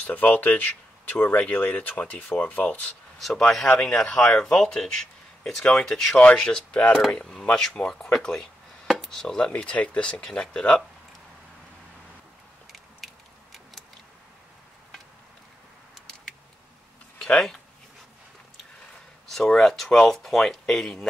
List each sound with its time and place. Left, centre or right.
0.0 s speech: left
3.2 s speech: centre; by 7.0 s left
7.1 s speech: centre
9.5 s speech: left
12.7 s a sound: centre
19.2 s speech: centre